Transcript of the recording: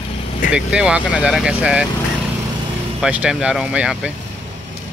देखते हैं वहाँ का नज़ारा कैसा है। फर्स्ट टाइम जा रहा हूँ मैं यहाँ पे।